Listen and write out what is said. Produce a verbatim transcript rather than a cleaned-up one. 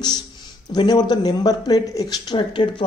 Whenever the number plate extracted.